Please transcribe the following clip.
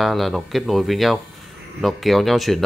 Là nó kết nối với nhau, nó kéo nhau chuyển.